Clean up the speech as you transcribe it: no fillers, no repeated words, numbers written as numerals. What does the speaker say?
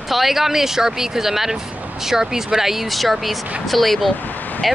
Talia got me a Sharpie because I'm out of Sharpies, but I use Sharpies to label.